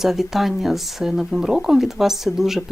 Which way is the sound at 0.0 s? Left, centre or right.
Centre.